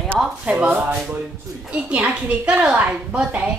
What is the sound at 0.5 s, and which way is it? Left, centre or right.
A woman's voice, centre.